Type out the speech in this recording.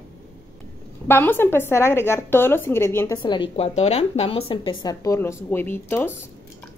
Vamos a empezar a agregar todos los ingredientes a la licuadora. Vamos a empezar por los huevitos.